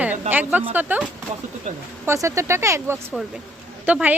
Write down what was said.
এক বক্স কত? 75 টাকা। 75 টাকা এক বক্স পড়বে। তো ভাই।